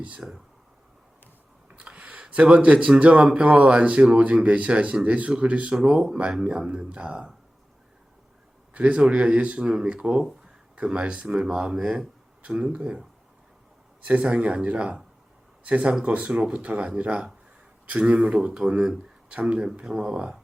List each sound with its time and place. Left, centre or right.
0.2 s speech: centre
1.7 s a sound: centre
2.3 s speech: right
8.7 s speech: right
14.1 s speech: right